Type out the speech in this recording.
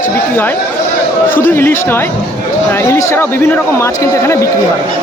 বিক্রি হয়। শুধু ইলিশ নয়, ইলিশ ছাড়াও বিভিন্ন রকম মাছ কিন্তু এখানে বিক্রি হয়।